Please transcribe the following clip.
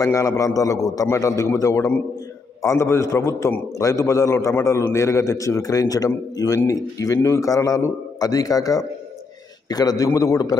తెలంగాణ ప్రాంతాలకు టమాటాలు దిగుమతి అవ్వడం, ఆంధ్రప్రదేశ్ ప్రభుత్వం రైతు బజార్లో టమాటాలు నేరుగా తెచ్చి విక్రయించడం, ఇవన్నీ కారణాలు. అదీ కాక ఇక్కడ దిగుమతి కూడా.